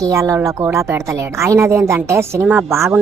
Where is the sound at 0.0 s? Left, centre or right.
Right.